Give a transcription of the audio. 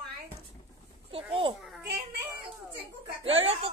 Tuku. Kene kucingku gak. Ya ya.